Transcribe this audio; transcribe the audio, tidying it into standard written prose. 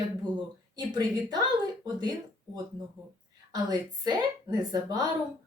Як було, і привітали один одного. Але це незабаром.